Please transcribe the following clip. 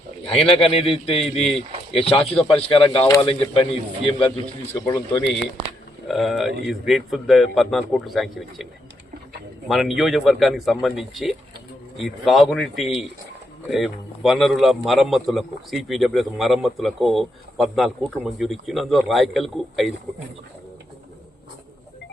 అయినా కానీ ఏదైతే ఇది శాశ్వత పరిష్కారం కావాలని చెప్పని సీఎం గారు దృష్టి తీసుకుపోవడంతో is grateful 14 కోట్లు శాంక్షన్ ఇచ్చింది. మన నియోజకవర్గానికి సంబంధించి ఈ త్రాగునీటి వనరుల మరమ్మతులకు, సిపిడబ్ల్యూఎస్ మరమ్మతులకు 14 కోట్లు మంజూరు ఇచ్చింది. అందులో రాయికల్కు 5 కోట్లు ఇచ్చింది.